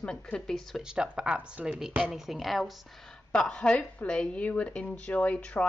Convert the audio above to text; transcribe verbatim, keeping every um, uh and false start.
Could be switched up for absolutely anything else, but hopefully you would enjoy trying.